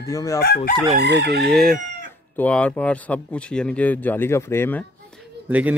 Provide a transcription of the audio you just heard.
सर्दियों में आप सोच रहे होंगे कि ये तो आर पार सब कुछ यानी कि जाली का फ्रेम है, लेकिन।